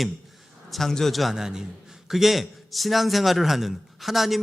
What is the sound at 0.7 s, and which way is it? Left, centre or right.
Speech, centre.